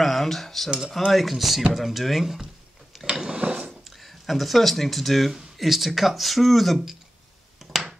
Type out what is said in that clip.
Round so that I can see what I'm doing. And the first thing to do is to cut through the